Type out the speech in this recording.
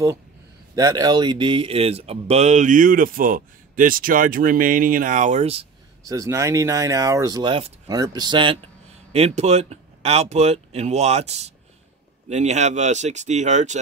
That LED is beautiful. Discharge remaining in hours. It says 99 hours left. 100% input, output in watts. Then you have 60 hertz.